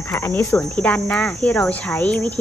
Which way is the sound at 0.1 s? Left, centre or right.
Centre.